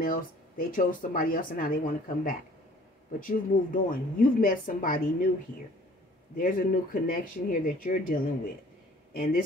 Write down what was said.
Else. They chose somebody else and now they want to come back. But you've moved on. You've met somebody new here. There's a new connection here that you're dealing with. And this